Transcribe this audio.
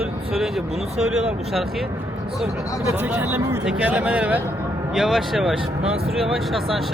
Söyleyince bunu söylüyorlar bu şarkıyı. Sonra tekerleme tekerlemeleri ver. Yavaş yavaş. Mansur Yavaş, Hasan.